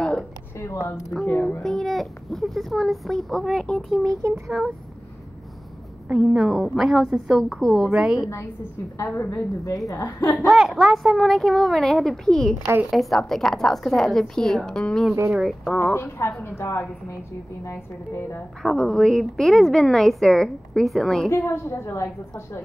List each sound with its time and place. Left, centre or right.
1.2 s speech: centre
1.6 s a woman's voice: centre
6.0 s a woman's voice: centre
7.9 s a woman's voice: centre
8.9 s a woman's voice: left
10.4 s a woman's voice: centre
15.9 s a woman's voice: left
18.6 s a woman's voice: centre
21.3 s a woman's voice: left